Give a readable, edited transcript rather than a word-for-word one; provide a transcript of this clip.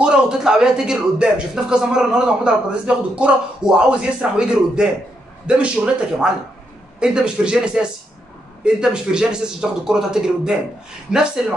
وتطلع بيها تجري لقدام. شفناه في كذا مرة النهارده محمود عبد العزيز بياخد الكورة وعاوز يسرح ويجري قدام. ده مش شغلتك يا معلم، انت مش فرجاني ساسي، انت مش فرجاني ساسي عشان تاخد الكورة وتقعد تجري قدام. نفس اللي.